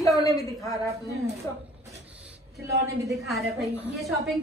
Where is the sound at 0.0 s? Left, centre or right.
Centre.